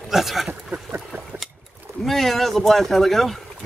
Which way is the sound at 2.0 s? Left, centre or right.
Centre.